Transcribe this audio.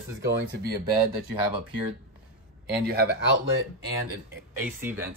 This is going to be a bed that you have up here, and you have an outlet and an AC vent.